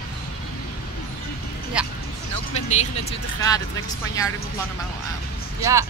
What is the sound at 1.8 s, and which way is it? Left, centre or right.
Vehicle, centre.